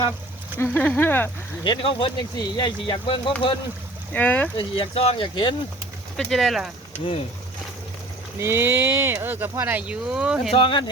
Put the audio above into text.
เห็นของเพิ่นจังซี่ยายสิอยากเบิ่งของเพิ่น เออ ยายสิอยากซ่องอยากเห็น เป็นจะได้ล่ะ นี่ นี่ เออก็พอได้อยู่ เห็น ซองกัน